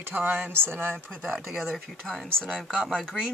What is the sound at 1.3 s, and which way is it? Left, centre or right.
Speech, centre.